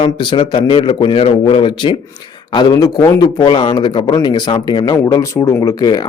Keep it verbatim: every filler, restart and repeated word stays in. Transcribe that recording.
பிசினை தண்ணீரில் கொஞ்ச நேரம் ஊற வச்சு அது வந்து கோந்து போல் ஆனதுக்கப்புறம் நீங்கள் சாப்பிட்டீங்க அப்படின்னா உடல் சூடு உங்களுக்கு.